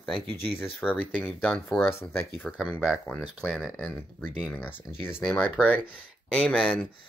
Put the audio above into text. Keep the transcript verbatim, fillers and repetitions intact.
Thank you, Jesus, for everything you've done for us, and thank you for coming back on this planet and redeeming us. In Jesus' name I pray. Amen.